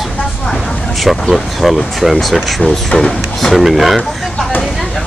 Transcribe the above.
Chocolate coloured transsexuals from Seminyak.